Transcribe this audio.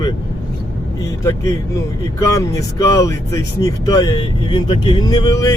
І такий, ну, і камні, скали, і цей сніг тає, і він такий, він невеликий.